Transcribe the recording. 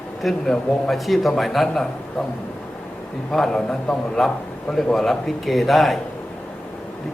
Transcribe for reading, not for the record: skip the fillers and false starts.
ซึ่งเนี่ยวงอาชีพสมัยนั้นนะต้อง พิพาทเหล่านั้นต้องรับเขาเรียกว่ารับลิเกได้